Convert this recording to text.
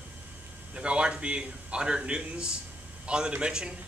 And if I want it to be 100 newtons on the dimension,